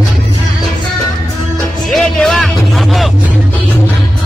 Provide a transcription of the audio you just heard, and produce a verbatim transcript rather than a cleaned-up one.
हे देवा.